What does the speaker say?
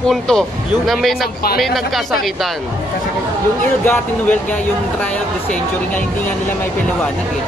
Punto na may nagkasakitan. Yung ill-gotten wealth nga, yung trial of the century nga, hindi nga nila maipaliwanag eh.